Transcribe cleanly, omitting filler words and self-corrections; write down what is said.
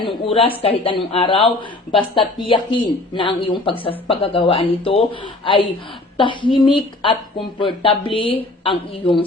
Anong oras, kahit anong araw, basta tiyakin na ang iyong paggagawaan nito ay tahimik at komportable ang iyong